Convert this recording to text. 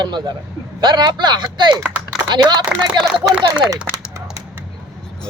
जरा, कारण आपला हक्क आहे आणि हो आपण नाही केला तर कोण करणार आहे?